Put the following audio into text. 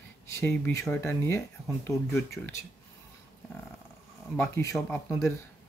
সেই বিষয়টা নিয়ে এখন তোড়জোড় চলছে। বাকি সব আপনাদের।